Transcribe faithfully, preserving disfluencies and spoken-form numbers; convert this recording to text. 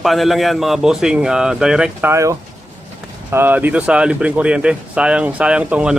Panel lang yan mga bossing, ah, direct tayo ah, dito sa libreng kuryente. Sayang sayang tong ano.